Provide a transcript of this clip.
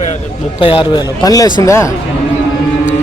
36,000. పనులు వేసిందా?